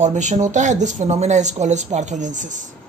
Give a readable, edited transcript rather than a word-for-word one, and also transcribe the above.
Formation होता है। This phenomena is called as parthenogenesis.